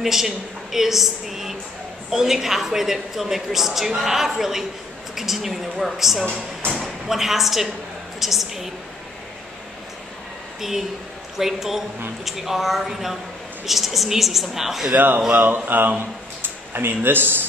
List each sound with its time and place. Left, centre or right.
0.0 s a woman's voice: centre
11.3 s a woman's voice: centre
15.0 s a sound: right
16.4 s speech: right